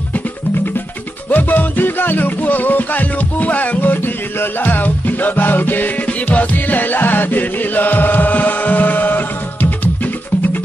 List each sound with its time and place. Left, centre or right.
1.3 s music: left